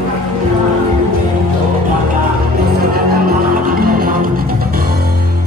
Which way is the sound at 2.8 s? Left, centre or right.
Right.